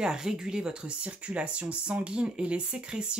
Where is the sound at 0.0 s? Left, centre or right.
Centre.